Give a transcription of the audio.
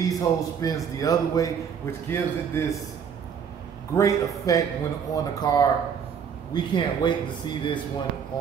Hole spins the other way, which gives it this great effect when on the car. We can't wait to see this one.